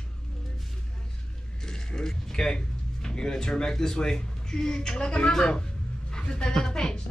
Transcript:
Okay, you're going to turn back this way. Look at Mama. Just a little pinch.